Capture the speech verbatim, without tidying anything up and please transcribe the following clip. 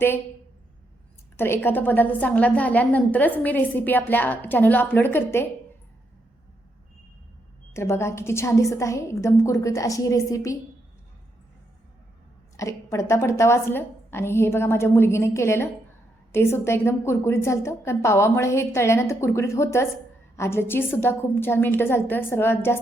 ते. तर एखादा पदार्थ चांगला झाल्यानंतरच मी रेसिपी आपल्या चॅनलला अपलोड करते. तर बघा किती छान दिसत आहे, एकदम कुरकुरीत अशी ही रेसिपी. अरे पडता पडता वाचलं. आणि हे बघा माझ्या मुलगीने केलेलं ते सुद्धा एकदम कुरकुरीत झालं, कारण पावामुळे हे तळल्यानंतर कुरकुरीत होतंच. आतलं चीजसुद्धा खूप छान मेल्ट झालं. सर्वात जास्त.